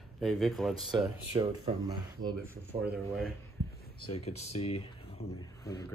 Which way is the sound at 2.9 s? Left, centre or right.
Centre.